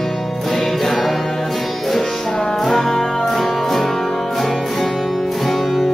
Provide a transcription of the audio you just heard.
ไม่นานก็เช้า